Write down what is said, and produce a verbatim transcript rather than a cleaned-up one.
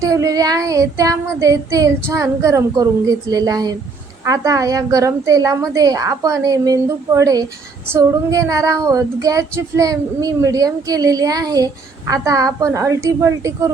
ठेवलेली आहे, त्यामध्ये तेल छान गरम करून घेतलेलं आहे. आता या गरम तेलामध्ये आपण हे मेदू वडे सोडून घेणार आहोत. गॅसची फ्लेम मी मीडियम केलेली आहे. आता आपण अलटी पलटी करून.